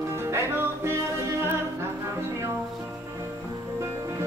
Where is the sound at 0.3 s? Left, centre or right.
Right.